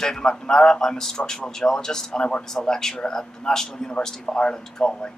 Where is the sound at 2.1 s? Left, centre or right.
Left.